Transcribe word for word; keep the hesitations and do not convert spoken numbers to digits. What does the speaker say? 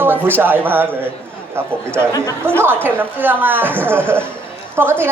เหมือนผู้ชายมากเลยครับผมพี่จอยวันนี้ เพิ่งถอดเข็มน้ำเกลือมา ปกติ